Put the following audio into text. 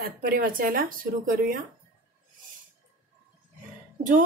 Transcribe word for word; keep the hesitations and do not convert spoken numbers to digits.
तात्पर्य वाचायला सुरू करूया. जो.